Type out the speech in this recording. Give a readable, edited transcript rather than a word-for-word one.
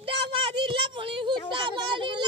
ମାରିଲା, ପୁଣି ହୁଦା ମାରିଲା।